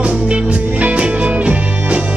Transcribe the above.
(no speech)